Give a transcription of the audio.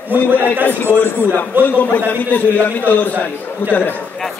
Muy buen alcance y cobertura, buen comportamiento de sus ligamentos dorsales. Muchas gracias.